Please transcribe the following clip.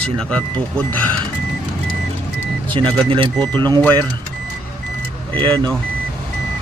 Sinakatukod. Sinagad nila yung putol ng wire. Ayan oh.